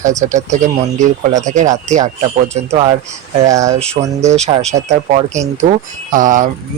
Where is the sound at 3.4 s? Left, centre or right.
Centre.